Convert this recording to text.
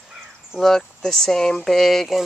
look the same big and